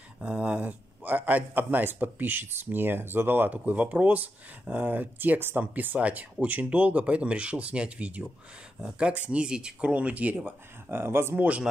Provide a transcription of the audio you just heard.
Одна из подписчиц мне задала такой вопрос. Текстом писать очень долго, поэтому решил снять видео. Как снизить крону дерева. Возможно,